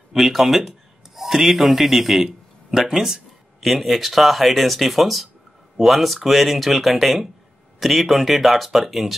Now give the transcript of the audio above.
will come with 320 dpi. That means in extra high density phones, 1 square inch will contain 320 dots per inch.